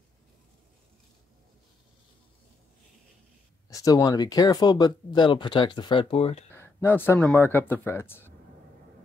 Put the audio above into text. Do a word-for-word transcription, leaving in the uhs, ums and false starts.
I still want to be careful, but that'll protect the fretboard. Now it's time to mark up the frets.